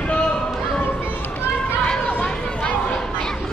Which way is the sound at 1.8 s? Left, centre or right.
Left.